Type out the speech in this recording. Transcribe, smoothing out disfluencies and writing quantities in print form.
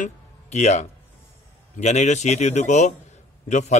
किया। यानी जो शीत युद्ध को जो फल।